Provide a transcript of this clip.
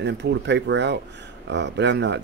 And then pull the paper out. But I'm not.